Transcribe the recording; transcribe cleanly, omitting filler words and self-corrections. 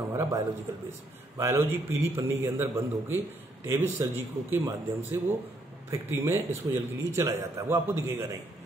हमारा biological base. Biology पीली पन्नी के अंदर बंद होके टेविस सर्जिको के माध्यम से वो फैक्ट्री में डिस्पोजल के लिए चला जाता है, वो आपको दिखेगा नहीं।